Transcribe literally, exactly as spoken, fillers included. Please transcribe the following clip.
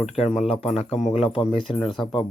ఉట్కేడ్ మల్లప్ప, నక్క మొగలప్ప, మేస్త్రి నరసప్ప.